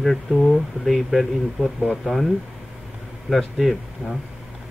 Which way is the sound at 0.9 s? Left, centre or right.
Centre.